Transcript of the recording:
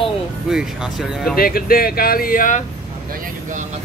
Wih, hasilnya gede-gede kali ya. Harganya juga nggak.